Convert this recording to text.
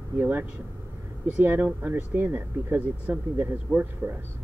the election. You see, I don't understand that because it's something that has worked for us.